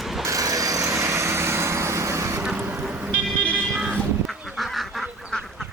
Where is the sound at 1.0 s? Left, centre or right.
Right.